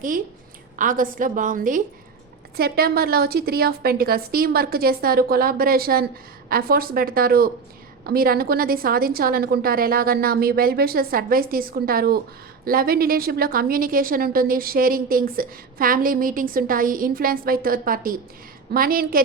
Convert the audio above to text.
ఆగస్ట్లో బాగుంది. సెప్టెంబర్లో వచ్చి three of pentacles, team work చేస్తారు, కొలాబరేషన్ ఎఫర్ట్స్ పెడతారు, మీరు అనుకున్నది సాధించాలనుకుంటారు ఎలాగన్నా, మీ well wishers advice తీసుకుంటారు. లవ్ అండ్ రిలేషన్షిప్లో కమ్యూనికేషన్ ఉంటుంది, sharing things, family meetings ఉంటాయి, influence by third party. Money and.